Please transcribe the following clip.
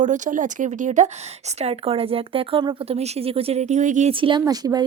চলো আজকের ভিডিওটা স্টার্ট করা যাক। দেখো আমরা প্রথমেই সেজে গুজে রেডি হয়ে গিয়েছিলাম মাসির বাড়ি।